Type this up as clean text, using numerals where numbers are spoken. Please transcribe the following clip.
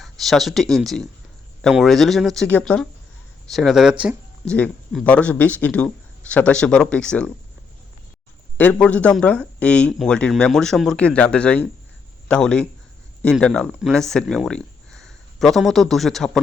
67 ইঞ্চি এবং রেজলিউশন হচ্ছে কি আপনার সেখানে দেখা যাচ্ছে যে 1220 ইন্টু 2712 পিক্সেল। এরপর যদি আমরা এই মোবাইলটির মেমোরি সম্পর্কে জানতে চাই, তাহলে ইন্টারনাল মানে সেট মেমোরি প্রথমত 256।